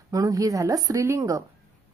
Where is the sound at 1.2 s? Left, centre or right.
Right.